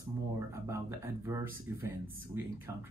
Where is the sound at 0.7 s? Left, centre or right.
Centre.